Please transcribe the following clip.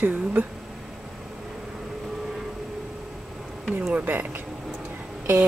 Tube. And then we're back.